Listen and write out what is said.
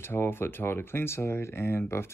Towel, flip towel to clean side, and buff.